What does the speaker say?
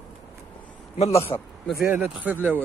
من الآخر ما فيها لا تخفيف لا والو.